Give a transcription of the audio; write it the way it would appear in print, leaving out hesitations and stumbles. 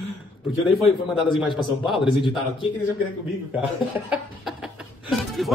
Porque daí foi mandada as imagens pra São Paulo, eles editaram aqui, que eles iam querer comigo, cara.